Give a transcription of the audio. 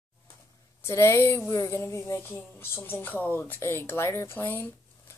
Today we're going to be making something called a glider plane.